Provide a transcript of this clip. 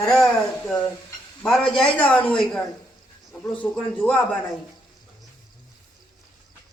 અરે 12 વાગે આવી જવાનું હોય કારણ આપણો છોકરાને જોવા આવવાના.